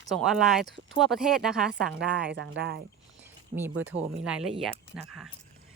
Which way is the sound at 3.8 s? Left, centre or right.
Centre.